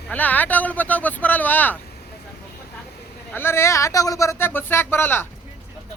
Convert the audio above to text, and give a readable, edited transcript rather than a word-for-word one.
ಅಲ್ಲ, ಆಟೋಗಳು ಬರ್ತಾವ, ಬಸ್ ಬರಲ್ವಾ? ಅಲ್ಲ ರೀ, ಆಟೋಗಳು ಬರುತ್ತೆ, ಬಸ್ ಯಾಕೆ ಬರಲ್ಲ?